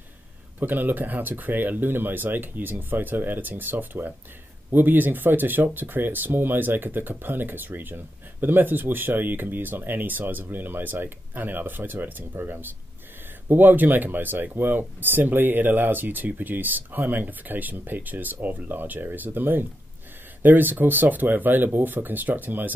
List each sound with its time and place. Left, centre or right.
0.6 s speech: right